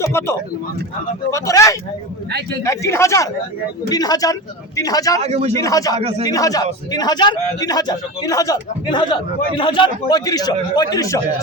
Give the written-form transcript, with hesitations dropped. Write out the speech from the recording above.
কত কত রে? 3000, 3000, 3000, 3000, 3000, 3000, 3000, 3000, 3000, 3000, 3500, 3500।